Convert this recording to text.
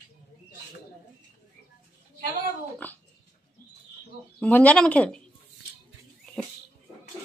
ଭଞ୍ଜାଟା ମୁଇଁ ଖାଇବି।